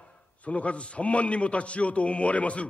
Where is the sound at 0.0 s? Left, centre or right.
Left.